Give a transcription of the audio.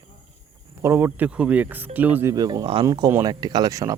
পরবর্তী খুবই এক্সক্লুসিভ এবং আনকমন একটি কালেকশন।